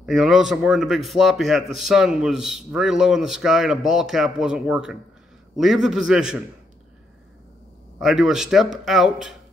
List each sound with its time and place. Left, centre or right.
0.0 s a man's voice: centre
8.0 s a man's voice: centre